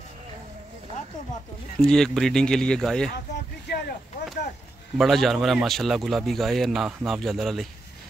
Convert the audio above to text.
जी एक ब्रीडिंग के लिए गाय है, बड़ा जानवर है माशाल्लाह, गुलाबी गाय है, नाफ झालर वाली।